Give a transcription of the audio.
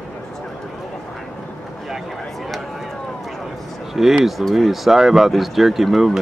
Jeez Louise, sorry about these jerky movements.